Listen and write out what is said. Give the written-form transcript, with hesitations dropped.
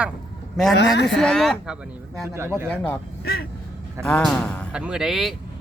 แม่นแม่นอยู่เสื้ออยู่ ครับอันนี้ แม่นอันนี้บ่เถียงดอก คันมือใด